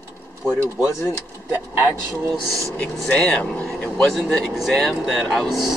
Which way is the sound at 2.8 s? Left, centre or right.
Centre.